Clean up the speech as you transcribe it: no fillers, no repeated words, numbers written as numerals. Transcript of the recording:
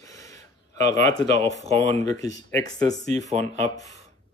Rate da auch Frauen wirklich exzessiv von ab.